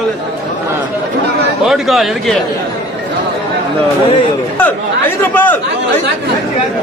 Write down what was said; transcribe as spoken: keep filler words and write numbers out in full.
போட்டுக்கோ, எதுக்கு? ಐದು ರೂಪಾಯಿ.